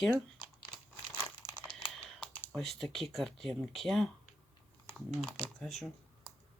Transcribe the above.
Ось такі картинки. Ну, покажу.